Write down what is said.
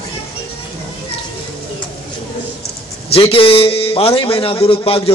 جيڪي 12 ئي مهينا درود پاڪ جو.